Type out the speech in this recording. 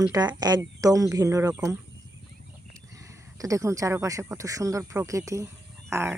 একদম ভিন্ন রকম। তো দেখুন চারপাশে কত সুন্দর প্রকৃতি। আর।